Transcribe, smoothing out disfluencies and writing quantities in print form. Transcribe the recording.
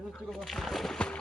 찍어봐.